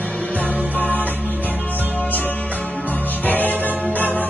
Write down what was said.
Nobody gets too much heaven.